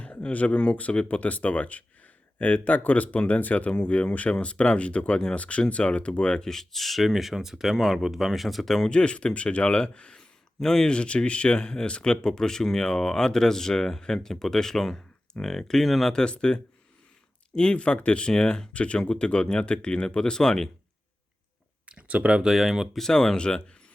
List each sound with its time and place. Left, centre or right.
0.0 s speech: left
6.4 s speech: centre
8.9 s speech: left
10.6 s speech: centre
10.8 s speech: left; by 16.1 s centre
16.3 s speech: left
21.8 s a sound: right
22.4 s speech: centre
23.0 s speech: centre